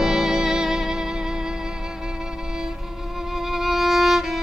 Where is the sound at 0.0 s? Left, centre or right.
Centre.